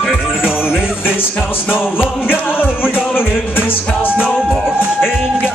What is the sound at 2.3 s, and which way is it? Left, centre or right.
Music, left.